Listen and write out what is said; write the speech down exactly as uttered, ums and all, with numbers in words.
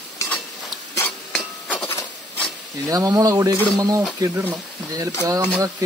ഇനി നമ്മ മുളക് പൊടിയൊക്കെ ഇടുമ്പോ നോക്കിയിട്ട് ഇടണം. ചിലപ്പോ നമ്മ.